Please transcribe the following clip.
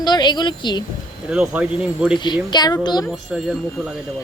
সুন্দর। এগুলো কি? এটা হলো whitening body cream, Keratin। Moisturiser, মুখে লাগাইতে পারবেন।